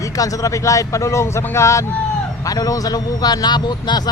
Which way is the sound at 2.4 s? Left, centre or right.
Left.